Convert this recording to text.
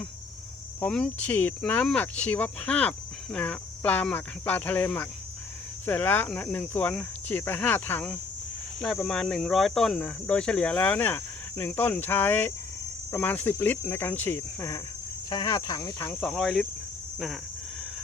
ผมฉีดน้ำหมักชีวภาพนะฮะปลาหมักปลาทะเลหมัก เสร็จแล้วนะหนึ่งสวนฉีดไป 5 ถัง ได้ประมาณ 100 ต้นนะโดยเฉลี่ยแล้วเนี่ยหนึ่งต้นใช้ ประมาณ 10 ลิตรในการฉีดนะฮะใช้ 5 ถังนี่ถัง 200 ลิตรนะฮะ